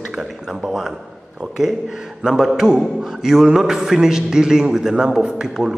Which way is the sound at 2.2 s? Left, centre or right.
Centre.